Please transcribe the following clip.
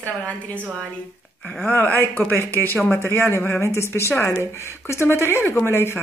Stravaganti, inusuali. Ah, ecco perché c'è un materiale veramente speciale. Questo materiale come l'hai fatto?